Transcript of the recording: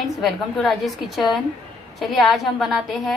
Friends, welcome to Rajesh kitchen. चलिए आज हम बनाते हैं।